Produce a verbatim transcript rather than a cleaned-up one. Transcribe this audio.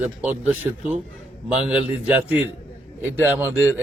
পদ্মা সেতু বাঙালি জাতির, এটা আমাদের।